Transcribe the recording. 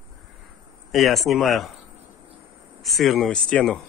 Я снимаю сырную стену.